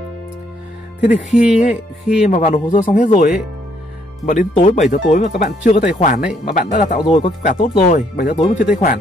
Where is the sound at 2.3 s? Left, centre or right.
Left.